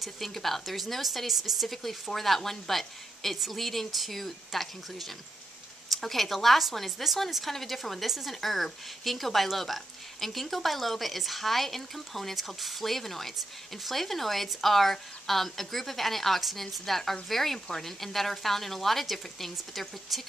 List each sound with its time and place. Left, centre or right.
0.0 s speech: centre